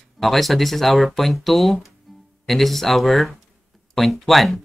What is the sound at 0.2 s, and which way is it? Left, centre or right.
Speech, centre.